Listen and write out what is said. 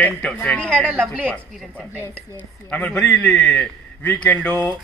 We had a lovely experience. ಆಮೇಲೆ ಬರೀ ಇಲ್ಲಿ ವೀಕೆಂಡು.